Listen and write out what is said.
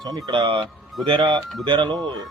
ఇక్కడ బుధేరాలో.